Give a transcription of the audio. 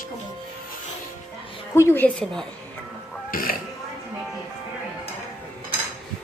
Who you hissing at?